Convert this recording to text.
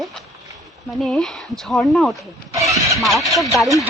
মানে ঝর্ণা ওঠে, মারাত্মক দারুণ।